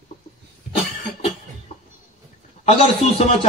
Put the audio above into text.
अगर सुसमाचार।